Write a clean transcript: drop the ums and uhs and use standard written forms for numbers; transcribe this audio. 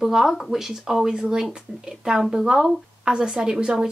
blog, which is always linked down below. As I said, it was only